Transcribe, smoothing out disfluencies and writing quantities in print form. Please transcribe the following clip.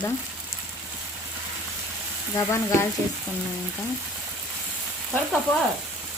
గబాన్ గాలి చేసుకున్నాం. ఇంకా పడుకోపో.